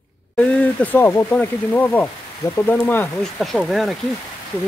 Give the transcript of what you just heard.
E aí, pessoal, voltando aqui de novo, ó. Já tô dando uma... Hoje tá chovendo aqui. Chuvinha.